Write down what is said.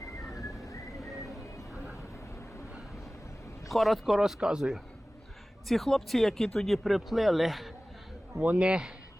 Коротко розказую. Ці хлопці, які тоді приплили, вони